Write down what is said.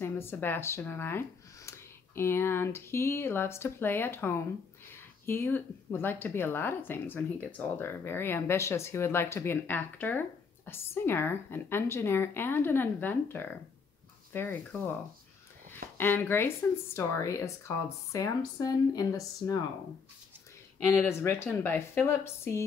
Name is Sebastian and I. And he loves to play at home. He would like to be a lot of things when he gets older. Very ambitious. He would like to be an actor, a singer, an engineer, and an inventor. Very cool. And Grayson's story is called Samson in the Snow. And it is written by Philip C.